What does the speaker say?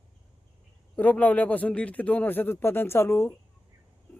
रोप लावल्यापासून 1.5 ते 2 वर्षात उत्पादन चालू.